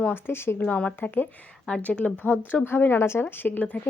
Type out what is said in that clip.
অস্থির সেগুলো আমার থাকে, আর যেগুলো ভদ্রভাবে নাড়াচাড়া সেগুলো থাকে।